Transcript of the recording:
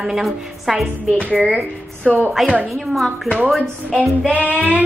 Ng size bigger. So, ayun, yun yung mga clothes. And then,